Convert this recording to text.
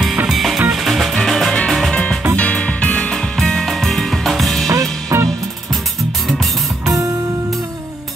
(no speech)